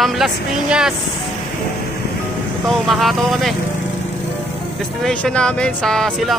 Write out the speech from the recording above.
From Las Piñas. Ito, umahataw kami. Destination namin sa Silang.